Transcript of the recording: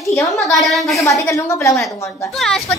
ठीक है मम्मा, गाड़ी वाले अंकल से बातें कर लूंगा, व्लॉग बना दूंगा उनका। तो आज।